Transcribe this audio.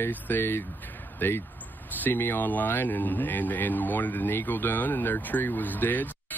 They see me online and wanted an eagle done, and their tree was dead.